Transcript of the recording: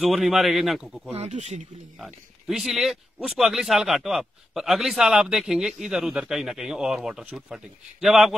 जोर नहीं मारेगा ना को खोलने। हाँ, दूसरी नहीं खुलेंगे। हाँ, तो इसीलिए उसको अगले साल काटो आप, पर अगले साल आप देखेंगे इधर उधर कहीं ना कहीं और वाटर शूट फटेंगे। जब आपको।